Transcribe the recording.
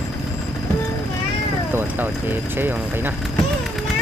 Tuam tau ces tsheb yuav nqis na.